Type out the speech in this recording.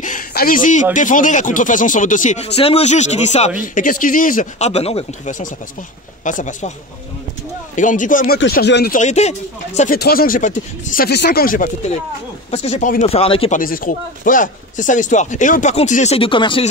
Allez-y, défendez la contrefaçon sur votre dossier. C'est même le juge qui dit ça. Et qu'est-ce qu'ils disent? Ah bah non, la contrefaçon, ça passe pas. Ah, ça passe pas. Et là, on me dit quoi? Moi, que je cherche de la notoriété? Ça fait 3 ans que j'ai pas de télé. Ça fait 5 ans que j'ai pas fait de télé. Parce que j'ai pas envie de me faire arnaquer par des escrocs. Voilà, c'est ça l'histoire. Et eux, par contre, ils essayent de commercialiser.